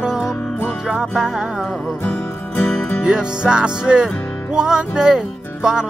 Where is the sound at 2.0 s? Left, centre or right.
Left.